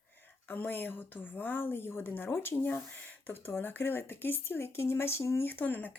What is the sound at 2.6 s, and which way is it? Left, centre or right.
Speech, left.